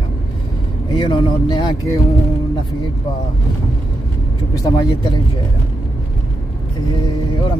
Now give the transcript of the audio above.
E io non ho neanche una felpa, c'ho questa maglietta leggera. E ora